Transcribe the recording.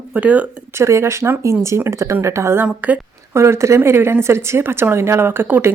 ഒരു ചെറിയ കഷ്ണം ഇഞ്ചിയും എടുത്തിട്ടുണ്ട് കേട്ടോ. അത് നമുക്ക് ഓരോരുത്തരുടെയും എരിവിനനുസരിച്ച് പച്ചമുളകിന്റെ അളവൊക്കെ കൂട്ടി.